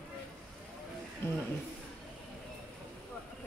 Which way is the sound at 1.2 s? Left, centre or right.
Left.